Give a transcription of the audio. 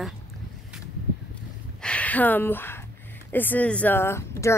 This is during.